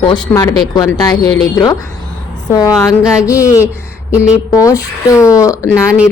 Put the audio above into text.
Post ಮಾಡಬೇಕು ಅಂತ ಹೇಳಿದರು. ಸೊ ಹಂಗಾಗಿ ಇಲ್ಲಿ ಪೋಸ್ಟು ನಾನಿರೋ.